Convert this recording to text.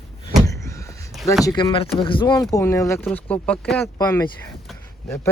Датчики мертвих зон, повний електросклопакет, пам'ять.